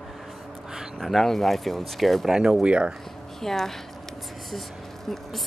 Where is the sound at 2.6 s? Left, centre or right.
Right.